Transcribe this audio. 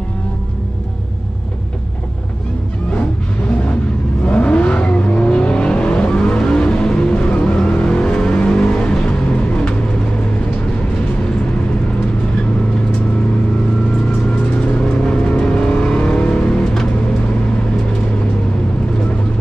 (no speech)